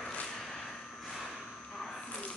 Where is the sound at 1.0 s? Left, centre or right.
Centre.